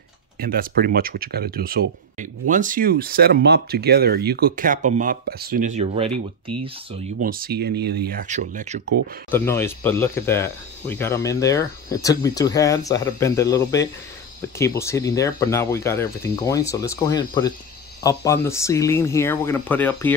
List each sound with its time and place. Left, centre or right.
0.4 s speech: right
7.2 s speech: right
9.3 s speech: centre